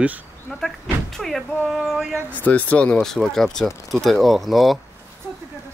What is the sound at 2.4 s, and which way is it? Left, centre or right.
Speech, left.